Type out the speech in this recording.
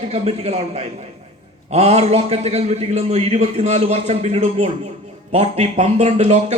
കമ്മിറ്റികളാണ് ഉണ്ടായിരുന്നത്. 6 ലോക്കൽ കമ്മിറ്റികളിൽ നിന്ന് 24 വർഷം പിന്നിടുമ്പോൾ പാർട്ടി 12 ലോക്കൽ.